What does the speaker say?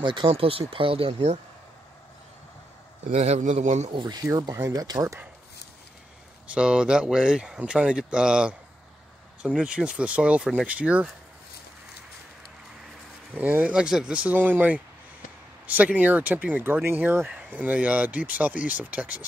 My composting pile down here. And then I have another one over here behind that tarp. So that way, I'm trying to get some nutrients for the soil for next year. And like I said, this is only my second year attempting the gardening here in the deep southeast of Texas.